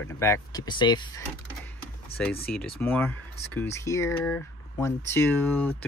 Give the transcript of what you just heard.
In the back, keep it safe. So you see there's more screws here. 1, 2, 3.